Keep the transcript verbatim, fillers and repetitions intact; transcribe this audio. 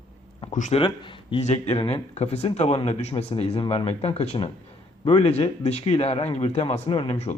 Kuşların yiyeceklerinin kafesin tabanına düşmesine izin vermekten kaçının. Böylece dışkı ile herhangi bir temasını önlemiş olursunuz.